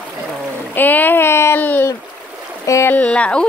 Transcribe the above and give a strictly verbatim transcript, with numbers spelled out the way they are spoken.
Es el, el, uh,